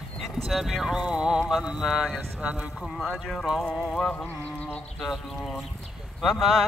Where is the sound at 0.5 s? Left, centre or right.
Centre.